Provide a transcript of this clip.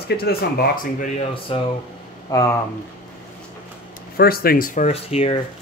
Let's get to this unboxing video. So, first things first here.